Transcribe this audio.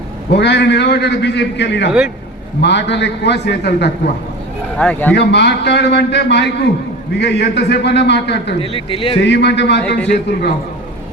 ఒక ఆయన నిలబడ్డాడు బీజేపీకి వెళ్ళి, మాటలు ఎక్కువ చేతలు తక్కువ. ఇక మాట్లాడమంటే మైకు ఇక ఎంతసేపు అన్నా మాట్లాడతాడు, చెయ్యమంటే మాత్రం చేతులు రావు.